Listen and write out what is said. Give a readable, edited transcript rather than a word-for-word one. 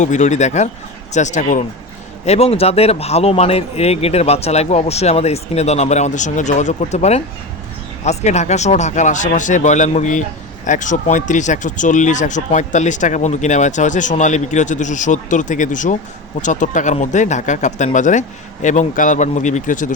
ভিডিওটি দেখার চেষ্টা করুন। এবং যাদের ভালো মানের এ গ্রেডের বাচ্চা লাগবে অবশ্যই আমাদের স্ক্রিনে দেওয়া নাম্বারে আমাদের সঙ্গে যোগাযোগ করতে পারেন। আজকে ঢাকা সহ ঢাকার আশেপাশে ব্রয়লার মুরগি 135, 140, 145 টাকা পর্যন্ত কিনা বেচা হয়েছে। সোনালি বিক্রি হচ্ছে 270 থেকে 275 টাকার মধ্যে ঢাকা কাপ্তান বাজারে, এবং কালারবার্ড মুরগি বিক্রি হচ্ছে।